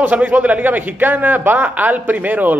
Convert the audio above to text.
Vamos al béisbol de la Liga Mexicana, va al primero.